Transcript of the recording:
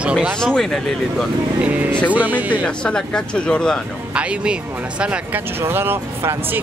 Me suena el Eleton. Seguramente en la sala Cacho Giordano. Ahí mismo, en la sala Cacho Giordano, Francisco.